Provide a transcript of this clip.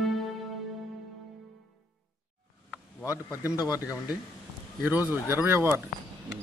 Ward 18వ వార్డుగా ఉండి ఈరోజు 20వ ward.